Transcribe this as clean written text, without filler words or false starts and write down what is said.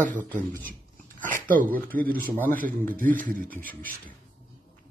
Одоо ингэж алтаа өгөөл тэгээд ерөөсөө манайхыг ингээд дээрлэхэд идэм шиг шүү дээ.